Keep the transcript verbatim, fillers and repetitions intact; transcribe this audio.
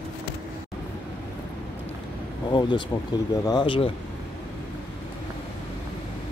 Ovde smo kod garaže.